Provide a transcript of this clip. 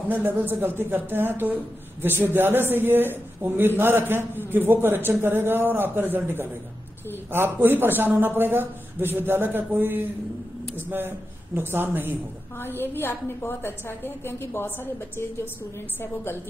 अपने लेवल से गलती करते हैं तो विश्वविद्यालय से ये उम्मीद ना रखें कि वो करेक्शन करेगा और आपका रिजल्ट निकालेगा। आपको ही परेशान होना पड़ेगा, विश्वविद्यालय का कोई इसमें नुकसान नहीं होगा। हाँ, ये भी आपने बहुत अच्छा किया, क्योंकि बहुत सारे बच्चे जो स्टूडेंट्स हैं वो गलती।